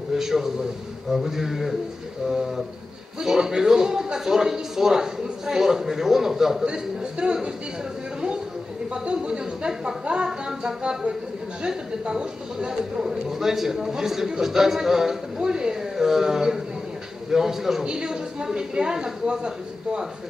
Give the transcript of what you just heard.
Я еще раз говорю, выделили 40 миллионов, 40 миллионов, да. То есть стройку здесь развернут, и потом будем ждать, пока там закапают из бюджета для того, чтобы достроить. Ну, знаете, если ждать, более я вам скажу. Или уже смотреть реально в глаза по ситуации.